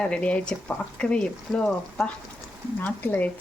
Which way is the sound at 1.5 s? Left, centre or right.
Centre.